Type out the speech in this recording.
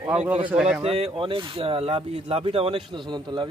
গলাতে অনেক লাভিটা অনেক সুন্দর ঝুলন্ত লাভি।